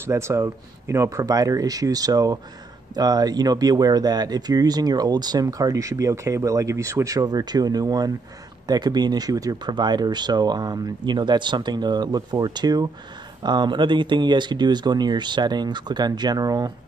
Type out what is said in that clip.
So that's a provider issue. So be aware of that. If you're using your old SIM card, you should be okay. But like if you switch over to a new one, that could be an issue with your provider. So that's something to look for too. Another thing you guys could do is go into your settings, click on General.